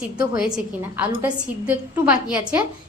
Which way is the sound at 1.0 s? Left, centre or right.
Centre.